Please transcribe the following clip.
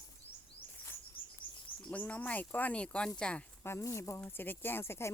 เบิ่งหน่อไม้ก้อนนี่ก่อนจ้ะว่ามีบ่สิได้แกงใส่ไข่